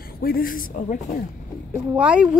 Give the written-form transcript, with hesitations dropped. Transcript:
Wait, this is right here. Why would